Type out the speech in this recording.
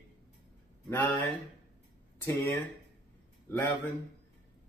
9, 10, 11,